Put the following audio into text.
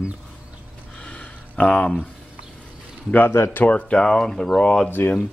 Got that torqued down, the rod's in.